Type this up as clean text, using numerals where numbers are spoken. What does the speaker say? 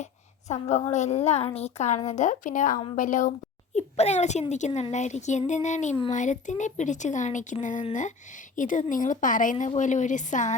സംഭവങ്ങളും എല്ലാമാണ് ഈ കാണുന്നത്. പിന്നെ അമ്പലവും. ഇപ്പോൾ നിങ്ങൾ ചിന്തിക്കുന്നുണ്ടായിരിക്കും എന്തിനാണ് ഈ മരത്തിനെ പിടിച്ച് കാണിക്കുന്നതെന്ന്. ഇത് നിങ്ങൾ പറയുന്ന പോലെ ഒരു